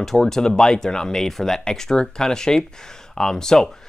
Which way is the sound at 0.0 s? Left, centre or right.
Centre.